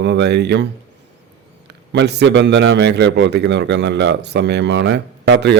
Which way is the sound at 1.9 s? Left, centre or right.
Right.